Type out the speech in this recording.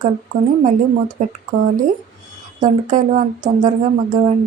కలుపుకొని మళ్ళీ మూత పెట్టుకోవాలి. దొండకాయలు అంత తొందరగా మగ్గవండి.